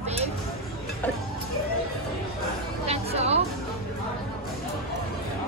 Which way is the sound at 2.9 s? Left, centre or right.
Centre.